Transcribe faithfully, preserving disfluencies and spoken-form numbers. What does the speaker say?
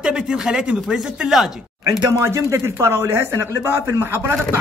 رتبتهن خليتهم بفريز الثلاجة. عندما جمدت الفراوله هسه نقلبها في المحبره. تطلع.